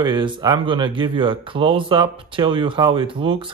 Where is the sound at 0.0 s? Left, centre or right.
Centre.